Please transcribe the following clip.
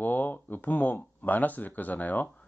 분모 마이너스 될 거잖아요.